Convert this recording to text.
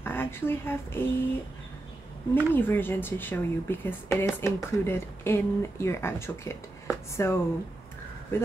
I actually have a mini version to show you because it is included in your actual kit. So without